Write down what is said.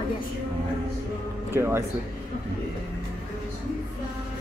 Yes. Okay, I see.